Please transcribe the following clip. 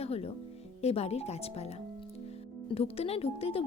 হলো এই বাড়ির গাছপালা। ঢুকতে না ঢুকতেই তো।